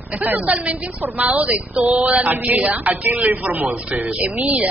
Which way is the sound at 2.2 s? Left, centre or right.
Right.